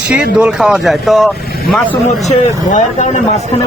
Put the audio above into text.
দোল খাওয়া যায়। তো মাসুম হচ্ছে ভয়ের কারণে মাঝখানে।